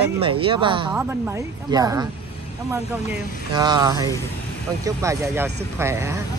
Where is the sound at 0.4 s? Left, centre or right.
Centre.